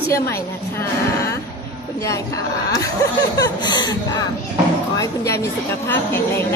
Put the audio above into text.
เชื่อใหม่นะคะ คุณยายค่ะ ค่ะขอให้คุณยายมีสุขภาพแข็งแรง.